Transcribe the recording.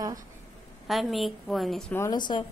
I make one smaller circle.